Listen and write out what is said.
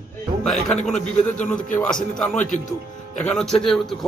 না, এখানে কোনো বিভেদের জন্য কেউ আসেনি তা নয়, কিন্তু এখানে হচ্ছে যে।